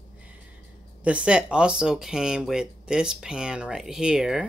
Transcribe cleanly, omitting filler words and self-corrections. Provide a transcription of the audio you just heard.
The set also came with this pan right here.